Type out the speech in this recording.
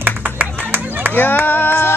Yeah.